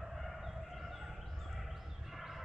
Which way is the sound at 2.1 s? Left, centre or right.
Centre.